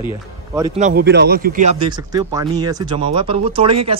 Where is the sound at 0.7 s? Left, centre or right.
Right.